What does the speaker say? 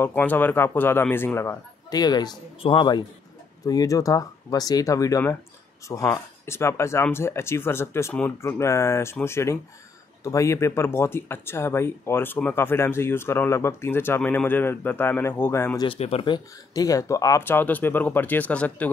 और कौन सा वर्क आपको ज़्यादा अमेजिंग लगा, ठीक है गाइस। सो हाँ भाई, तो ये जो था बस यही था वीडियो में। सो हाँ, इस पर आप आराम से अचीव कर सकते हो स्मूथ शेडिंग। तो भाई ये पेपर बहुत ही अच्छा है भाई, और इसको मैं काफ़ी टाइम से यूज़ कर रहा हूँ, लगभग 3 से 4 महीने मुझे बताया मैंने हो गए हैं मुझे इस पेपर पे, ठीक है। तो आप चाहो तो इस पेपर को परचेज़ कर सकते हो।